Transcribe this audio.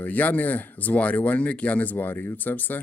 Я не зварювальник, я не зварюю це все.